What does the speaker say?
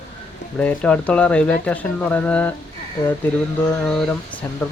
ഇവിടെ ഏറ്റവും അടുത്തുള്ള റെയിൽവേ സ്റ്റേഷൻ എന്ന് പറയുന്നത് തിരുവനന്തപുരം സെൻട്രൽ.